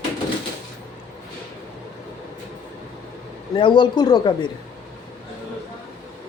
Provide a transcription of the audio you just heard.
Awal kul rokabir.